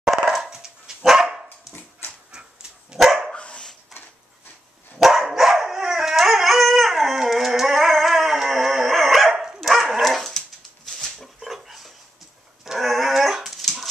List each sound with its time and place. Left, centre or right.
0.0 s dog: centre
2.3 s dog: centre
3.3 s dog: left
4.9 s dog: centre